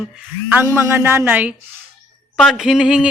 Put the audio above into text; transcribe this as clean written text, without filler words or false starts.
Ang mga nanay, pag hinihingi.